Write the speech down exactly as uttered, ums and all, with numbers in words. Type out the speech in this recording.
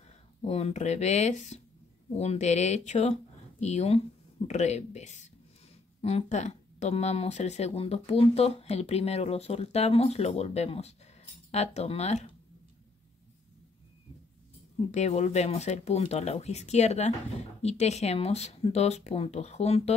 Un revés, un derecho y un revés. Acá tomamos el segundo punto, el primero lo soltamos, lo volvemos a tomar, devolvemos el punto a la aguja izquierda y tejemos dos puntos juntos.